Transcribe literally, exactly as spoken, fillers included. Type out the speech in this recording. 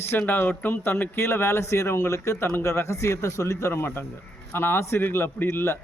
Assistant ஆகட்டும், தனக்கு கீழே வேலை செய்கிறவங்களுக்கு தனக்கு ரகசியத்தை சொல்லித்தர மாட்டாங்க. ஆனால் ஆசிரியர்கள் அப்படி இல்லை.